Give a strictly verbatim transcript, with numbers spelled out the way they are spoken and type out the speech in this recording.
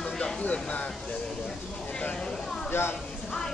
ลำดับที่เอ่ยมา ยัง